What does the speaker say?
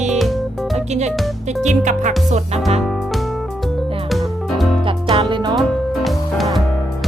เราจะกินกับผักสดนะคะ เนี่ยค่ะจัดจานเลยเนาะ ค่ะ